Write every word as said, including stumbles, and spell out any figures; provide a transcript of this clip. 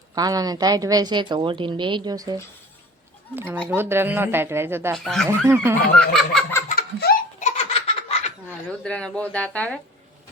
કાનાને tight Y છે તો ઓઢીને બેસી ગયો છે. આમાં રુદ્ર નો ટાઈટ વાય જો દાંત આવે. હા, રુદ્રને બહુ દાંત આવે.